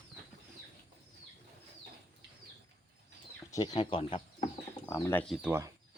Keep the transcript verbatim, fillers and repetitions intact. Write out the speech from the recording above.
เช็คให้ก่อนครับ ว่ามันได้กี่ตัว